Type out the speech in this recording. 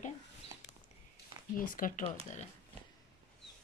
ये इसका ट्राउज़र है।